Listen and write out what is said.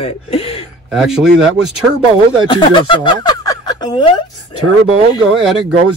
Actually, that was turbo that you just saw. Whoops. Turbo, go, and it goes.